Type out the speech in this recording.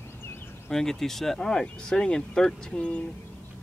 We're gonna get these set. All right, setting in 13.